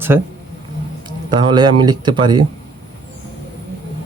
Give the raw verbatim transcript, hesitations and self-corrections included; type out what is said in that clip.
আছে। তাহলে আমি লিখতে পারি।